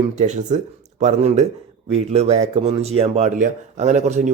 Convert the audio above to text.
Limitations പറഞ്ഞിട്ടുണ്ട്. വീട്ടിൽ vacuum ഒന്നും ചെയ്യാൻ പാടില്ല, അങ്ങനെ കുറച്ച്.